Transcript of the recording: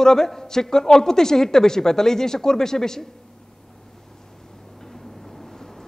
দৌড়াবে, সে অল্পতেই সে হিটটা বেশি পায়, তাহলে এই জিনিসটা করবে সে বেশি।